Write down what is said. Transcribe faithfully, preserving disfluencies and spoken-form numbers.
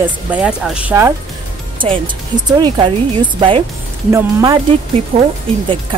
Yes, Bayat al-Shar tent, historically used by nomadic people in the.